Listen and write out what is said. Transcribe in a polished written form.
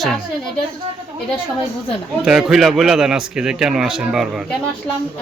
আসেন, এটা এটা সবাই বোঝে না। তা খুইলা বইলা দেন আজকে যে কেন আসেন বারবার। কেন আসলাম?